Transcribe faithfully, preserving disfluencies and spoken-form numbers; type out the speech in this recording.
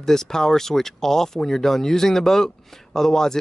This power switch off when you're done using the boat. Otherwise, it